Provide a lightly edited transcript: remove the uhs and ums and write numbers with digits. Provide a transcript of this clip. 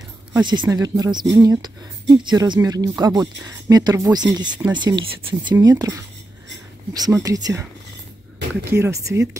А здесь, наверное, размер. Нет, нигде размер не указан. А вот 1,80 м на 70 сантиметров. Посмотрите, какие расцветки.